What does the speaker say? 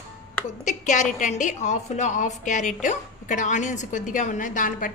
కొద్ది క్యారెట్ అండి, హాఫ్లో హాఫ్ క్యారెట్. ఇక్కడ ఆనియన్స్ కొద్దిగా ఉన్నాయి, దాన్ని బట్టి.